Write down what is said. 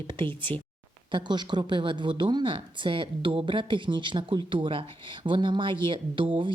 Птиці. Також кропива дводомна – це добра технічна культура. Вона має довгі